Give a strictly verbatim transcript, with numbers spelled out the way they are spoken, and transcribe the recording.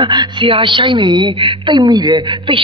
ဆရာရှိုင်းနေတိတ်မိတယ်တိတ်။